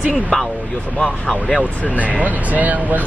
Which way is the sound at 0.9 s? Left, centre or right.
Left.